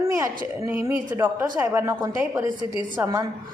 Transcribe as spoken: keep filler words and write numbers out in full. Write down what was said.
मी अच नेहमीच डॉक्टर साहेबांना कोणत्याही परिस्थितीत समान.